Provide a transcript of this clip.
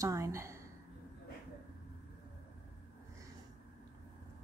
Stein.